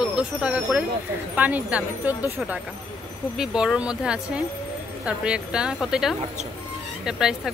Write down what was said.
1400 টাকা করে পানির দামে, 1400 টাকা। খুবই বড়োর মধ্যে আছে। তারপরে একটা কত এটা? 800। এটা প্রাইস থাকবে।